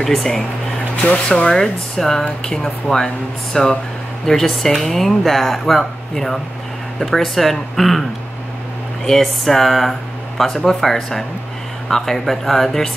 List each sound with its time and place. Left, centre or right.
0.0 s speech: centre
1.0 s speech: left
1.5 s speech: centre
9.0 s speech: centre